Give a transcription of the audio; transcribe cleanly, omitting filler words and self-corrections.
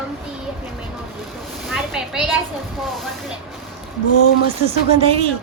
ગમતી એટલે મેં નો લીધો. મારી પાસે પડ્યા છે ફોગ એટલે. બહુ મસ્ત સુગંધ આવી.